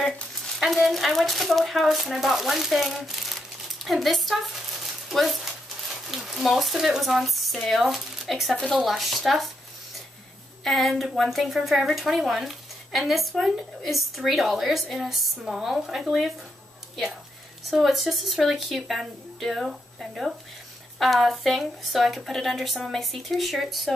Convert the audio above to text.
And then I went to the boathouse and I bought one thing, and this stuff was, most of it was on sale except for the Lush stuff, and one thing from Forever 21. And this one is $3 in a small, I believe. Yeah. So it's just this really cute bandeau thing, so I could put it under some of my see-through shirts. So.